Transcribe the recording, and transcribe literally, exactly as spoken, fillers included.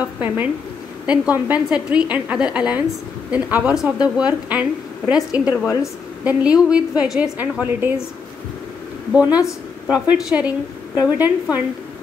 Of payment, then compensatory and other allowance, then hours of the work and rest intervals, then leave with wages and holidays, bonus, profit sharing, provident fund.